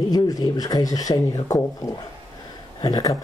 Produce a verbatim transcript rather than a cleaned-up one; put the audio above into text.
Usually it was a case of sending a corporal and a couple.